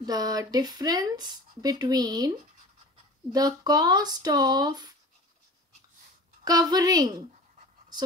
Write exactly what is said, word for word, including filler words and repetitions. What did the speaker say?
The difference between the cost of covering. So